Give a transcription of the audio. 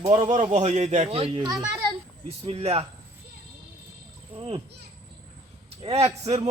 বড় বড় বহ এই দেখ, এই এই বিসমিল্লাহ। এক সের।